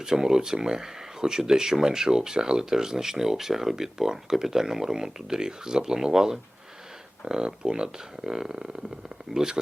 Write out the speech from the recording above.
В цьому році ми, хоч і дещо менший обсяг, але теж значний обсяг робіт по капітальному ремонту доріг запланували. Понад близько.